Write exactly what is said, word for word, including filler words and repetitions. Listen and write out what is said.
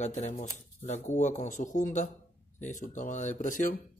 Acá tenemos la cuba con su junta, ¿sí? Su toma de presión.